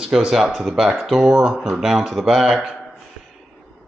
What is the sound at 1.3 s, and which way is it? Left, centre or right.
Speech, centre.